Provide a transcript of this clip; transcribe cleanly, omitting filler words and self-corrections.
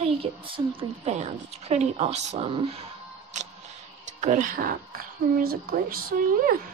You get some free fans. It's pretty awesome. It's a good hack for Musical.ly, so yeah.